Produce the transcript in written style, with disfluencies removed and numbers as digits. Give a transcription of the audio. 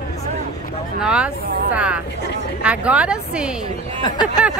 Nossa, agora sim.